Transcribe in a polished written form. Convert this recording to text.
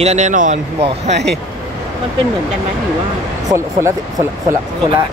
นี่แน่นอนบอกให้ มันเป็นเหมือนกันไหมหรือว่า คนละ